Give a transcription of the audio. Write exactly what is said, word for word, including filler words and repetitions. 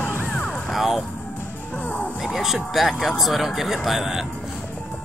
Ow. Maybe I should back up so I don't get hit by that.